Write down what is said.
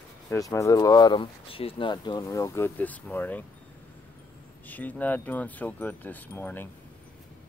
There's my little Autumn. She's not doing real good this morning. She's not doing so good this morning.